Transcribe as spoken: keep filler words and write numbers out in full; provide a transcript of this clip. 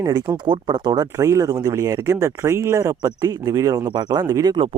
நடிக்கும் கோட் படத்தோட ட்ரெய்லர் வந்து வெளியாயிருக்கு. இந்த ட்ரெய்லரை பற்றி இந்த வீடியோவில் வந்து பார்க்கலாம். இந்த வீடியோக்குள்ள.